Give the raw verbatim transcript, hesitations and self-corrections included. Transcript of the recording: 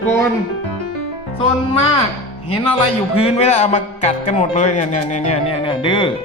คน ซนมาก เห็นอะไรอยู่พื้นไม่ได้เอามากัดกันหมดเลยเนี่ยเนี่ยเนี่ยเนี่ยเนี่ยเนี่ยดื้อ